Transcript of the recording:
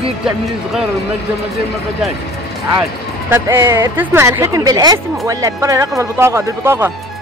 تعملي صغير الملزمه زي ما بداش عادي. طب بتصنع الختم بالاسم ولا بره رقم البطاقة بالبطاقه؟